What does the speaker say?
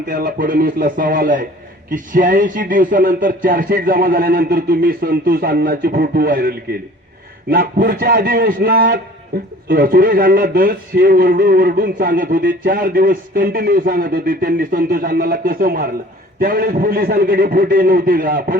त्याला फडणवीसला सवाल आहे की 86 दिवसानंतर चार्जशीट जमा झाल्यानंतर तुम्ही संतोष अण्णाचे फोटो व्हायरल केले. नागपूरच्या अधिवेशनात सुरेश अण्णा धस हे वरडून वरडून सांगत होते, 4 दिवस कंटिन्यू सांगत होते, त्यांनी संतोष अण्णाला कसं मारलं. त्यावेळेस पोलिसांकडे फुटेज नव्हते का?